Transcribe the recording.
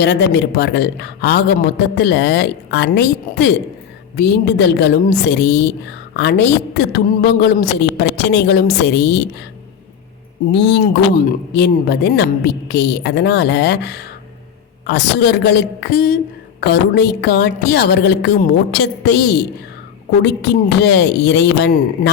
விரதம் இருப்பார்கள். ஆக மொத்தத்தில் அனைத்து வேண்டுதல்களும் சரி, அனைத்து துன்பங்களும் சரி, பிரச்சனைகளும் சரி நீங்கும் என்பது நம்பிக்கை. அதனால் அசுரர்களுக்கு கருணை காட்டி அவர்களுக்கு மோட்சத்தை கொடுக்கின்ற இறைவன்.